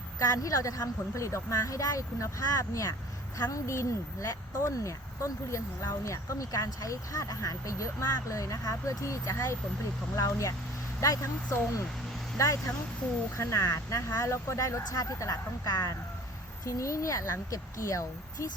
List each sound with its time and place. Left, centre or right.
0.2 s a woman's voice: left
12.4 s a woman's voice: left